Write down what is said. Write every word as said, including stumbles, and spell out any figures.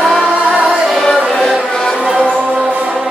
Forevermore.